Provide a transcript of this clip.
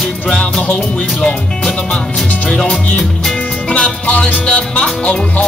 Ground the whole week long with my mind just straight on you. And I polished up my old.